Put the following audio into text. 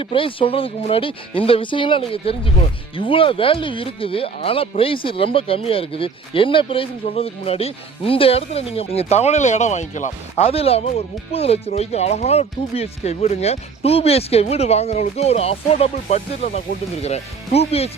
Price சொல்கிறதுக்கு முன்னாடி இந்த விஷயங்கள்லாம் நீங்கள் தெரிஞ்சுக்கணும். இவ்வளோ வேல்யூ இருக்குது, ஆனால் ப்ரைஸ் ரொம்ப கம்மியாக இருக்குது. என்ன ப்ரைஸ்னு சொல்கிறதுக்கு முன்னாடி இந்த இடத்துல நீங்கள் தவணையில் இடம் வாங்கிக்கலாம். அது இல்லாமல் ஒரு 30 லட்ச ரூபாய்க்கு அழகான 2 BHK வீடுங்க. 2 BHK வீடு வாங்குறவங்களுக்கு ஒரு அஃபோர்டபுள் பட்ஜெட்டில் நான் கொண்டு வந்திருக்கிறேன். 2 BHK.